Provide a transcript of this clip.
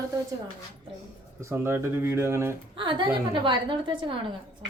വെച്ച് കാണുക, അത്രേ ഉള്ളൂ. സ്വന്തമായിട്ടൊരു വീട് അങ്ങനെ? ആ, അതാ ഞാൻ പറഞ്ഞത്, വരുന്നിടത്ത് വെച്ച് കാണുക.